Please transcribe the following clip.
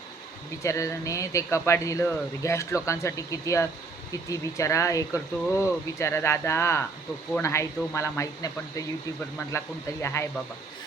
बिचाऱ्याने ते कपाट दिलं गॅस्ट लोकांसाठी. किती किती बिचारा हे करतो हो बिचारा दादा. तो कोण आहे तो मला माहीत नाही, पण तो यूट्यूबरमधला कोणतरी आहे बाबा.